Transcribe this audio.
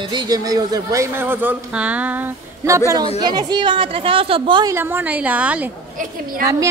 DJ me dijo, se fue y me dejó solo. Ah, no, pero ¿quiénes iban atrasados? Sos vos y la Mona y la Ale. Es que mira.